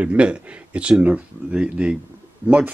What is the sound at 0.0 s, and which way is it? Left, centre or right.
Speech, right.